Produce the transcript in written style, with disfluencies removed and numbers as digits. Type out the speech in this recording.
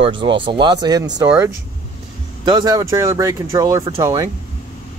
As well. So lots of hidden storage. Does have a trailer brake controller for towing.